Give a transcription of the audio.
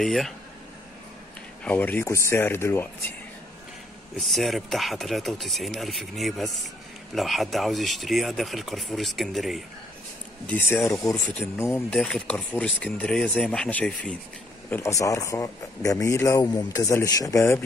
هوريكم السعر دلوقتي. السعر بتاعها 93,000 جنيه بس لو حد عاوز يشتريها داخل كارفور اسكندرية. دي سعر غرفة النوم داخل كارفور اسكندرية زي ما إحنا شايفين. الأسعار جميلة وممتازة للشباب.